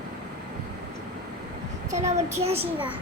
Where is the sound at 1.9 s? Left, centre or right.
Right.